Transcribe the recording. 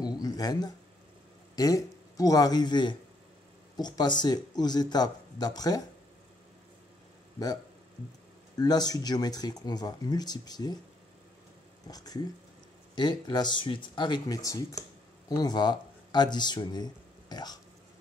Ou UN. Et pour arriver, pour passer aux étapes d'après, ben, la suite géométrique, on va multiplier par Q. Et la suite arithmétique, on va additionner R.